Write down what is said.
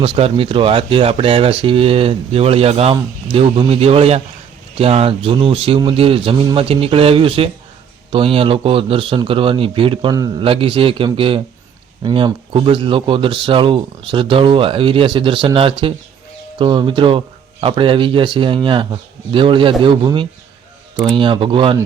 નમસ્કાર મિત્રો, આજે આપણે આવ્યા છીએ દેવળિયા ગામ, દેવભૂમિ દેવળિયા. ત્યાં જૂનું શિવ મંદિર જમીનમાંથી નીકળી આવ્યું છે. તો અહીંયા લોકો દર્શન કરવાની ભીડ પણ લાગી છે, કેમ કે અહીંયા ખૂબ જ લોકો દર્શાળુ શ્રદ્ધાળુ આવી રહ્યા છે દર્શનાર્થે. તો મિત્રો, આપણે આવી ગયા છીએ અહીંયા દેવળિયા દેવભૂમિ. તો અહીંયા ભગવાન.